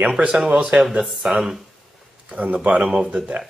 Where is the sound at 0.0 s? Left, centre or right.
Right.